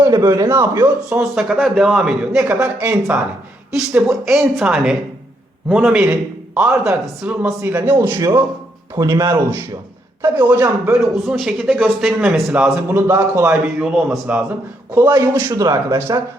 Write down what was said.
Böyle böyle ne yapıyor? Sonsuza kadar devam ediyor. Ne kadar? N tane. İşte bu n tane monomerin ard arda sırılmasıyla ne oluşuyor? Polimer oluşuyor. Tabii hocam böyle uzun şekilde gösterilmemesi lazım. Bunun daha kolay bir yolu olması lazım. Kolay yolu şudur arkadaşlar.